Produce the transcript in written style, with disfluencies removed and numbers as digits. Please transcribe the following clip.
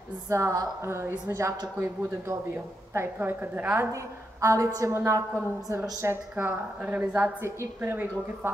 za izvođača koji bude dobio taj projekat da radi, ali ćemo nakon završetka realizacije i prve i druge faze.